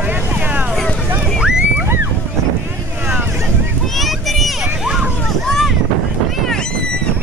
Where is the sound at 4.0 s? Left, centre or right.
Centre.